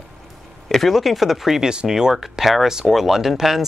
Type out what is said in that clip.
If you're looking for the previous New York, Paris, or London pens,